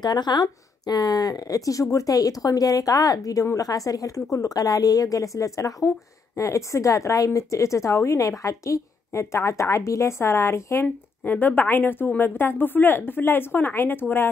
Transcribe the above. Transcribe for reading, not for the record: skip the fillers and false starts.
ኣነ ከዓ እቲ ሽጉርተይ እቲ ኮሚደረይ ከዓ ቪድዮ ሙሉእ ከዓ ሰሪሐልክን ኩሉ ቀላልየዮ ገለ ስለ ዝፀናሕኩ፣ እቲ ስጋ ጥራይ ምትእትታው እዩ። ናይ ብሓቂ ጣዕጣዕ ኣቢለ ሰራሪሐ በብዓይነቱ መግብታት ብፍላይ ዝኾነ ዓይነት ውራያት።